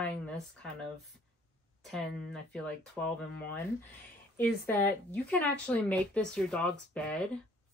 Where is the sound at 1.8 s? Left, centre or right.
Centre.